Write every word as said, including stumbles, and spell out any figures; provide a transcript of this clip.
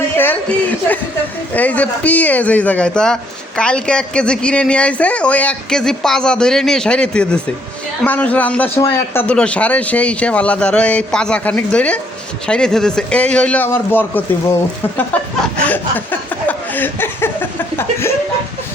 তেল, এই যে পিঁয়াজ এই জায়গায়। তা কালকে এক কেজি কিনে নিয়ে আইছে, ওই এক কেজি পাজা ধরে নিয়ে সাইরে দিয়ে দিছে। মানুষ রান্নার সময় একটা দুটো সারে, সেই হিসেব আলাদা, আর এই পাজা খানিক ধরে সাইরে দিয়ে দিছে। এই হইলো আমার বরকতি বউ।